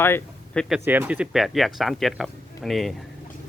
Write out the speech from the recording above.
เพชรเกษม48แยก37ครับอันนี้